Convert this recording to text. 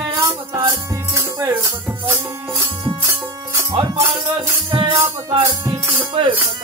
आप सारथी तिन पे विपत परी, और पांडव जिनके आप सारथी तिन पे विपत।